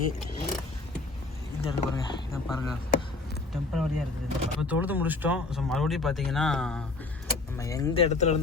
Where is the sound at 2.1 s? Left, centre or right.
Centre.